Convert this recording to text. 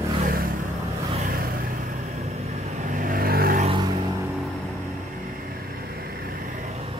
(no speech)